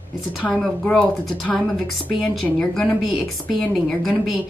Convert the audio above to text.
It's a time of growth. It's a time of expansion. You're going to be expanding. You're going to be